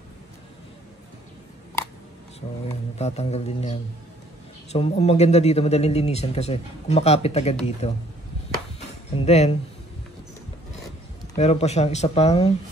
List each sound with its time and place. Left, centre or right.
3.0 s speech: left
9.1 s speech: left
11.3 s speech: left